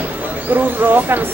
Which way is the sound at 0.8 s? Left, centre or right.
Right.